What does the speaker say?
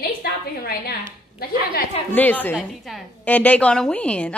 They stopping him right now. Like, he done got tackled like 3 times. And they gonna win.